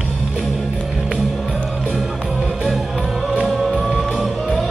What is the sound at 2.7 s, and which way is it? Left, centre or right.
Music, centre.